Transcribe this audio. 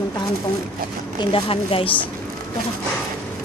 Puntahan kong tindahan, guys. Ito na.